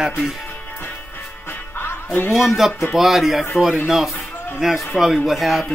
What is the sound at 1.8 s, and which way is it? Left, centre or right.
Music, left.